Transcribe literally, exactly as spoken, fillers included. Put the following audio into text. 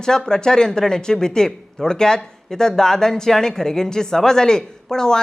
प्रचार यंत्रणेची भीती. थोडक्यात इथं दादांची आणि खरगेंची सभा झाली, पण.